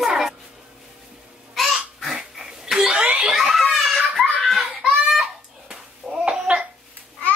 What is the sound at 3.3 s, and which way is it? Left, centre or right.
Giggle, centre.